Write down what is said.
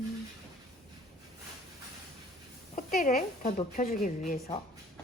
콧대를 더 높여주기 위해서.